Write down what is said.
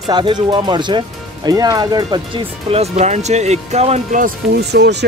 સાથે જોવા મળશે. અહીંયા આગળ 25+ બ્રાન્ડ છે, 51+ ફૂડ સ્ટોર છે.